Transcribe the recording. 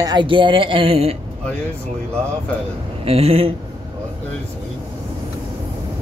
I get it. I usually laugh at it. I usually.